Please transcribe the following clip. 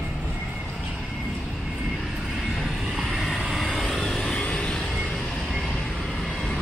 (no speech)